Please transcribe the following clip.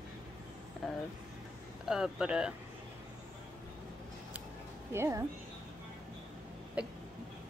But yeah. Like,